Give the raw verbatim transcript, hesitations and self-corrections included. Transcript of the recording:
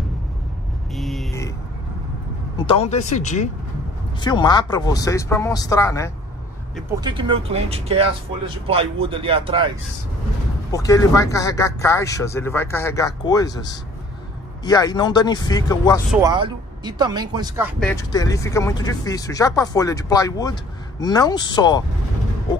E então decidi filmar para vocês para mostrar, né? E por que que meu cliente quer as folhas de plywood ali atrás? Porque ele vai carregar caixas, ele vai carregar coisas e aí não danifica o assoalho e também com esse carpete que tem ali fica muito difícil. Já com a folha de plywood, não só o